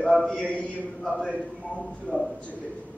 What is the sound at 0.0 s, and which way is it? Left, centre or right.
Speech, centre.